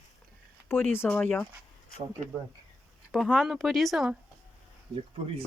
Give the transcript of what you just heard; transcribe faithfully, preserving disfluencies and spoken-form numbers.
Порізала я. Так і бек. Погано порізала? Як порізав.